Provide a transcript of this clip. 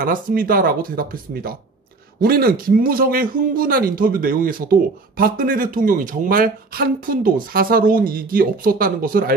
않았습니다라고 대답했습니다. 우리는 김무성의 흥분한 인터뷰 내용에서도 박근혜 대통령이 정말 한 푼도 사사로운 이익이 없었다는 것을 알